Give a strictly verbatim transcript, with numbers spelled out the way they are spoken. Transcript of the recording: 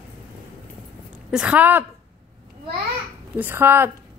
It's hot. What? It's hot.